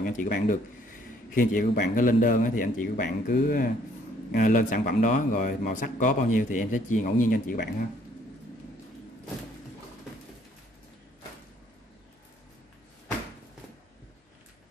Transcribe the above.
Anh chị các bạn được. Khi anh chị các bạn có lên đơn thì anh chị các bạn cứ lên sản phẩm đó, rồi màu sắc có bao nhiêu thì em sẽ chia ngẫu nhiên cho anh chị các bạn ha.